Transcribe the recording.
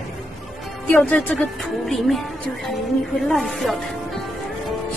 掉在这个土里面就很容易会烂掉的。